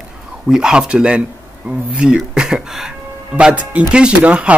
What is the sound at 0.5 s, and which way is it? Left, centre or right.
Speech, centre.